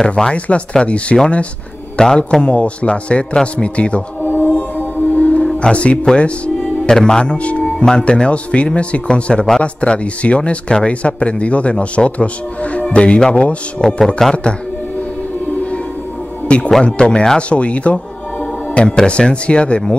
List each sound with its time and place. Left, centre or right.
0.0 s a man's voice: centre
2.0 s a man's voice: centre
4.2 s music: left
5.6 s a man's voice: left
6.0 s music: left
7.0 s a man's voice: centre
13.7 s speech: centre
16.4 s speech: left
17.4 s a man's voice: left